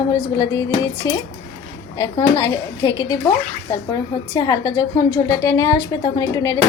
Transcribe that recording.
মরিচগুলো দিয়ে দিয়েছি। এখন ঢেকে দিব। তারপরে হচ্ছে হালকা যখন ঝোলটা টেনে আসবে তখন একটু নেড়ে।